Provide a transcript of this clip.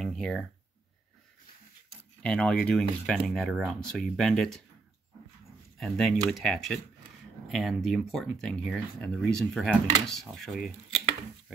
Here, and all you're doing is bending that around. So you bend it and then you attach it. And the important thing here, and the reason for having this, I'll show you.